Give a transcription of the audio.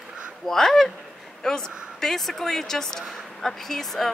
What? It was basically just a piece of